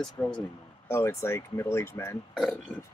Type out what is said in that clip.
Girls anymore. Oh, it's like middle-aged men.